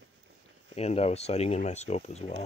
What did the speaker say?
And I was sighting in my scope as well.